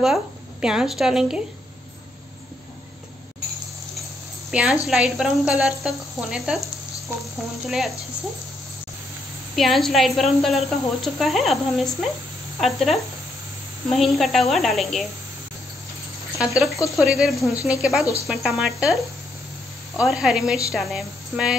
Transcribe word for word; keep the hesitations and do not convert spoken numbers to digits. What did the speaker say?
हुआ प्याज डालेंगे। प्याज light brown colour तक होने तक उसको भून ले अच्छे से। प्याज light brown colour का हो चुका है। अब हम इसमें अदरक महीन कटा हुआ डालेंगे। अदरक को थोड़ी देर भूनने के बाद उसमें टमाटर और हरी मिर्च डालें। मैं।